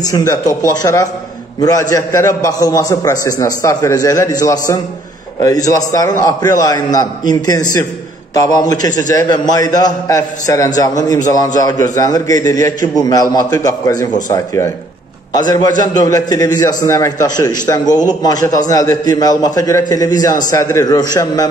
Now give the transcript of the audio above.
3-ündə toplaşaraq müraciətlərə baxılması prosesinə start verəcəklər. İclasların aprel ayından intensiv davamlı keçəcəyi və mayda əfv sərəncamının imzalanacağı gözlənilir. Qeyd eləyək ki, bu məlumatı Qafqazinfo saytı yayıb. Azərbaycan Dövlət Televiziyasının əməkdaşı işdən qovulub. Manşetazın əldə etdiyi məlumata görə televiziyanın sədri Rövşən